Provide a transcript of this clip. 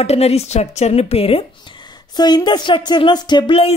Quaternary ஸ்ட்ரக்சர்னு பேர். So இந்த ஸ்ட்ரக்சர்லாம் stabilise.